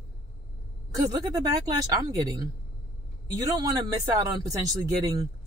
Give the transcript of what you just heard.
Because look at the backlash I'm getting. You don't want to miss out on potentially getting